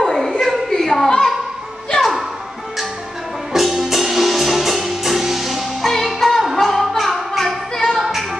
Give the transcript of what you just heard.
袂用的啊！你讲好万万。